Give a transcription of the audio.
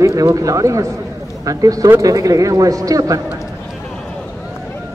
देख रहे हैं वो खिलाड़ी है, अंतिम सोच लेने के लिए गए वो स्टेफन।